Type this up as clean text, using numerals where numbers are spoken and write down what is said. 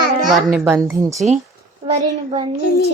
వారిని బంధించి. వారిని బంధించి.